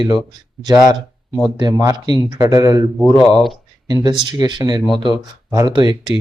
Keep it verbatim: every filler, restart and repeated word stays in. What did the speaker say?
যার মধ্যে মার্কিন federal bureau of ইনভেস্টিগেশনের মতো ভারতও একটি।